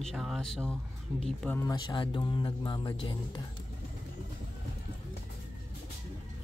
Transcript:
Siya kaso hindi pa masyadong nagmamagenta.